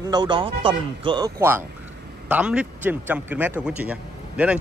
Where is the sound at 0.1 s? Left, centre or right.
Centre.